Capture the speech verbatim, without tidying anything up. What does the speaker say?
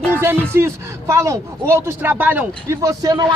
Alguns M Cs falam, outros trabalham e você não.